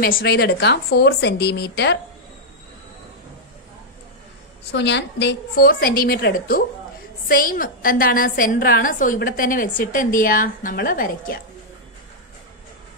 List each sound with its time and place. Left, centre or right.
0.0 s a woman's voice: left
4.7 s a woman's voice: left